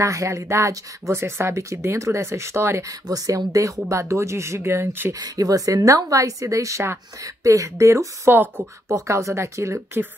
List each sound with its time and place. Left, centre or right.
0.0 s speech: right
2.9 s speech: right
5.1 s speech: right
7.2 s speech: right
8.3 s speech: right
8.9 s speech: right